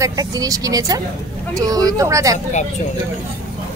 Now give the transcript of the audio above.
একটা জিনিস কিনেছে, তো তোমরা দেখো।